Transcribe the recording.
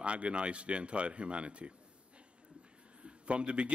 Agonize the entire humanity. From the beginning.